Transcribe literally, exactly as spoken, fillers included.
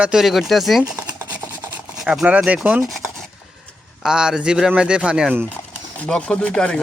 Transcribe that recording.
তৈরি করতেছি, আপনারা দেখুন। আর জিবরার মধ্যে ফানি আন। দক্ষ দুই কারিগর।